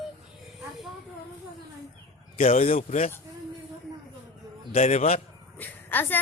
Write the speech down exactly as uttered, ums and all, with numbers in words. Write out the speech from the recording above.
কে ওই যে উপরে ডাইরেভার। আছে।